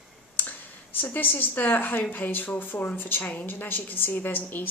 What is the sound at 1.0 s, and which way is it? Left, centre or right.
A woman's voice, left.